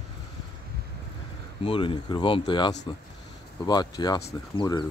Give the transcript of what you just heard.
Chmury niech rwą te jasne. Zobaczcie, jasne chmury.